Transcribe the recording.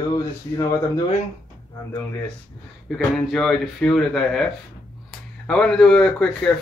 Do this, you know what I'm doing? I'm doing this. You can enjoy the view that I have. I want to do a quick